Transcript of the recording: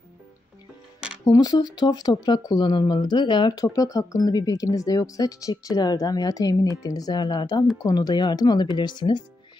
Humuslu torf toprak kullanılmalıdır. Eğer toprak hakkında bir bilginiz de yoksa çiçekçilerden veya temin ettiğiniz yerlerden bu konuda yardım alabilirsiniz.